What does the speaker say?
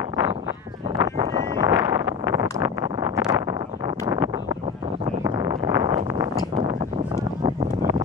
No, we don't have to.